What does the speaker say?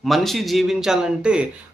మనిషి జీవించాలంటే.